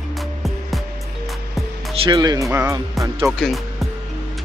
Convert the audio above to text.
Chilling, man, and talking.